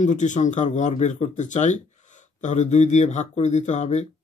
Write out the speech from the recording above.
দুটি সংখ্যার গড় বের করতে চাই, তাহলে 2 দিয়ে ভাগ করে দিতে হবে।